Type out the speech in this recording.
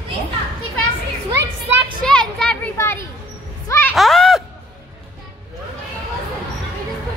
Switch sections, everybody. Switch. Ah!